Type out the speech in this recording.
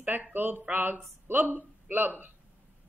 Speckled frogs, glub, glub.